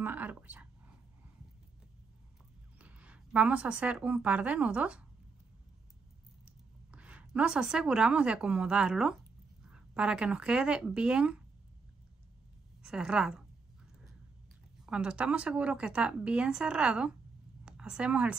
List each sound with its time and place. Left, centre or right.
0.0 s speech: centre
2.8 s a woman's voice: centre
6.4 s speech: centre
12.8 s speech: centre
14.9 s speech: centre